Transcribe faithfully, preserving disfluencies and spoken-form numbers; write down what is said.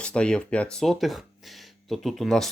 Встає в п'ять сотих, то тут у нас.